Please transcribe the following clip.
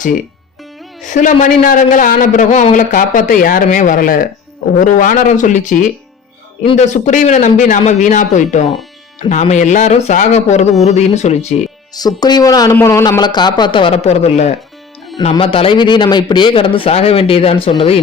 சில மணி நேரங்கள் ஆன பிறகும் அவங்கள காப்பாற்ற யாருமே வரல. ஒரு வானரம் சொல்லிச்சு, இந்த சுக்ரீவனை நம்பி நாம வீணா போயிட்டோம், நாம எல்லாரும் சாக போறது உறுதின்னு சொல்லிச்சு. சுக்ரீவனும் அனுமனும் நம்மளை காப்பாற்ற வரப்போறது இல்லை, நம்ம தலைவிதி நம்ம இப்படியே கடந்து சாக வேண்டியதான்னு சொன்னது.